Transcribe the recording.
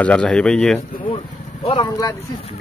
बाजार जाहैबाय इयो।